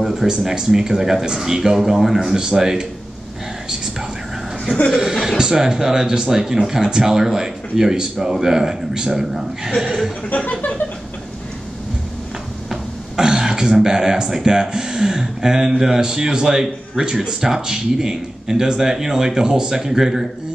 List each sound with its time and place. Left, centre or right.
0.0 s a sound: centre
0.6 s speech: centre
2.1 s speech: centre
4.9 s speech: centre
10.3 s a sound: left
12.6 s speech: centre